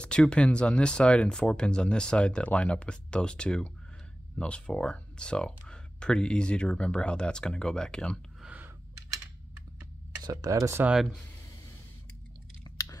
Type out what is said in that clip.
2 pins on this side and 4 pins on this side that line up with those 2 and those 4. So pretty easy to remember how that's going to go back in. Set that aside.